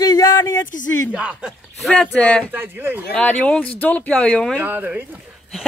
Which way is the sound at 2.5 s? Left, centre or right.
Right.